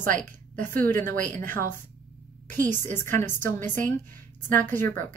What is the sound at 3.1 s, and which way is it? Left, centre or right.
A woman's voice, centre.